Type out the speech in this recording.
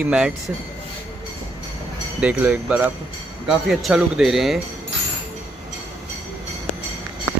Mats देख लो एक बार आप, काफ़ी अच्छा लुक दे रहे हैं।